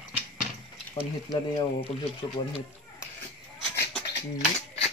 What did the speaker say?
One hit la niya, oh, pagsupsop, one hit.